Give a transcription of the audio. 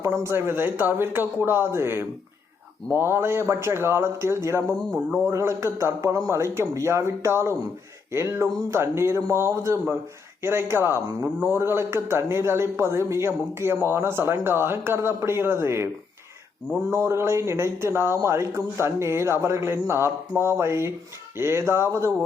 தர்ப்பணம் செய்வதை தவிர்க்கக்கூடாது. மாலையபட்ச காலத்தில் தினமும் முன்னோர்களுக்கு தர்ப்பணம் அளிக்க முடியாவிட்டாலும் எள்ளும் தண்ணீருமாவது இறைக்கலாம். முன்னோர்களுக்கு தண்ணீர் அளிப்பது மிக முக்கியமான சடங்காக கருதப்படுகிறது. முன்னோர்களை நினைத்து நாம் அளிக்கும் தண்ணீர் அவர்களின் ஆத்மாவை ஏதாவது.